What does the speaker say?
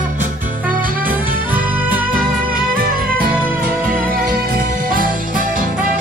(no speech)